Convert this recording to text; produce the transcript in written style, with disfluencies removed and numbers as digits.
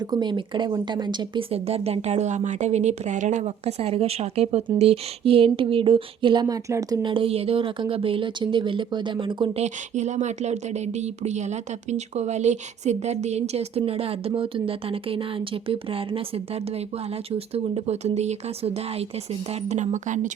వరకు మేము ఇక్కడే ఉంటామని చెప్పి సిద్ధార్థ్ అంటాడు. ఆ మాట విని ప్రేరణ ఒక్కసారిగా షాక్ అయిపోతుంది. ఏంటి వీడు ఇలా మాట్లాడుతున్నాడు, ఏదో రకంగా బెయిల్ వచ్చింది వెళ్ళిపోదాం అనుకుంటే ఇలా మాట్లాడతాడేంటి, ఇప్పుడు ఎలా తప్పించుకోవాలి, సిద్ధార్థ్ ఏం చేస్తున్నాడో అర్థమవుతుందా తనకైనా అని చెప్పి ప్రేరణ సిద్ధార్థ్ వైపు అలా చూస్తూ ఉండిపోతుంది. ఇక సుధా అయితే సిద్ధార్థ్ నమ్మకాన్ని.